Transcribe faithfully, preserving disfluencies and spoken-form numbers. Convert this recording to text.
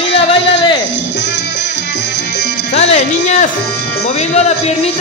Báilale. Sale, niñas, moviendo la piernita.